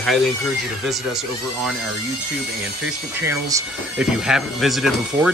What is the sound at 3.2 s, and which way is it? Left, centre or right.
Speech, centre.